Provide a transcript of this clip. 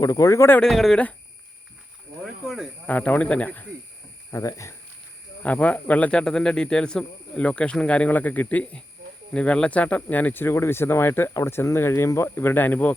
കോഴിക്കോട് എവിടെയാണ് നിങ്ങളുടെ വീട്? ആ ടൗണിൽ തന്നെയാണ്. അതെ. അപ്പോൾ വെള്ളച്ചാട്ടത്തിന്റെ ഡീറ്റെയിൽസും ലൊക്കേഷനും കാര്യങ്ങളൊക്കെ കിട്ടി. ഇനി വെള്ളച്ചാട്ടം ഞാൻ ഇച്ചിരി കൂടി വിശദമായിട്ട് അവിടെ ചെന്ന് കഴിയുമ്പോൾ ഇവരുടെ അനുഭവം.